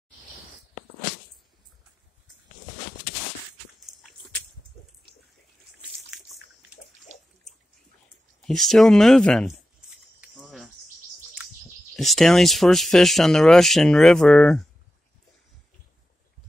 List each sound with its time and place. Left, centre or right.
5.9 s drip: centre
8.4 s a sound: centre
11.9 s speech: centre